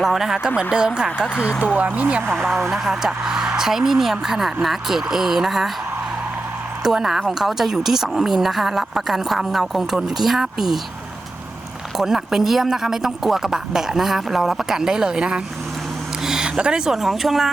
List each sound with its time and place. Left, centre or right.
0.0 s speech: centre
0.7 s speech: right
1.6 s speech: right
2.3 s a woman's voice: centre
6.8 s a woman's voice: centre
11.9 s speech: centre